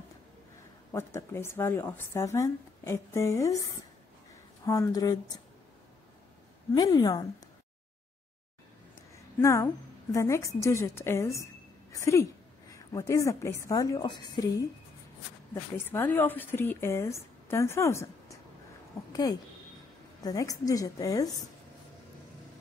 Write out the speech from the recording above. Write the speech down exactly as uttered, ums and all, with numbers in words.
What's the place value of seven? It is hundred million. Now the next digit is three. What is the place value of three? The place value of three is ten thousand. Okay, the next digit is